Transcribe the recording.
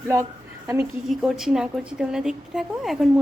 Blog আমি কি কি করছি না করছি তোমরা দেখতে থাকো। এখন।